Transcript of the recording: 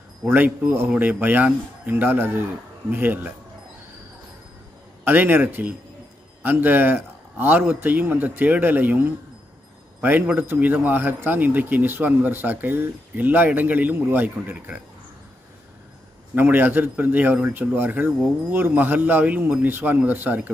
உழைப்பு, அவர்களுடைய பயான் என்றால் அது மிகையல்ல. அதே நேரத்தில் அந்த ஆர்வத்தையும் அந்த தேடலையும் பயன்படுத்தும் விதமாகத்தான் இன்றைக்கு நிஸ்வான் மதரசாக்கள் எல்லா இடங்களிலும் உருவாகி கொண்டிருக்கிறது. நம்முடைய ஹசரத் பெருந்தை அவர்கள் சொல்வார்கள், ஒவ்வொரு மஹல்லாவிலும் ஒரு நிஸ்வான் மதரசா இருக்க